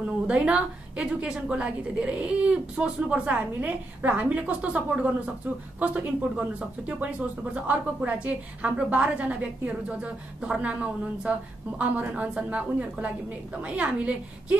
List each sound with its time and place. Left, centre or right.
0.0 s a woman's voice: centre